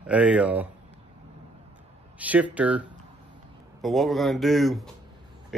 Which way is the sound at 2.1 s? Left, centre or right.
Centre.